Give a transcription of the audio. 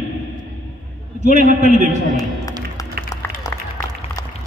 জোরে হাততালি দেবে সবাই।